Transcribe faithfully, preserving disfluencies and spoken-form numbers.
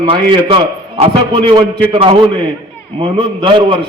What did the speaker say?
नाही येतं, असं कोणी वंचित राहू नये म्हणून दरवर्षी.